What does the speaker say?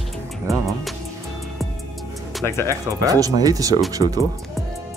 Ja, man. Lijkt er echt op, hè? Volgens mij heten ze ook zo, toch?